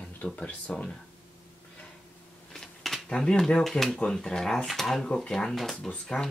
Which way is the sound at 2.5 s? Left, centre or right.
Centre.